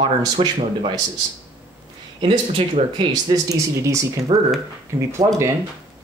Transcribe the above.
Modern switch mode devices. In this particular case, this DC to DC converter can be plugged in.